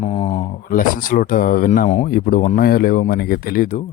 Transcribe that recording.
లెసన్స్లో విన్నాము. ఇప్పుడు ఉన్నాయో లేవో మనకి తెలియదు.